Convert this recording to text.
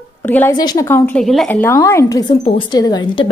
Realisation അക്കൗണ്ടിലേക്കുള്ള എല്ലാ എൻട്രീസും post ചെയ്ത് കഴിഞ്ഞിട്ട്.